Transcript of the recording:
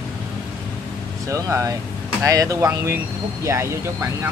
Sướng rồi. Đây để tôi quăng nguyên cái khúc dài vô cho các bạn ngắm.